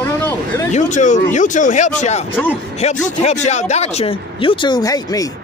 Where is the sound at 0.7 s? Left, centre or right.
Left; by 5.2 s centre.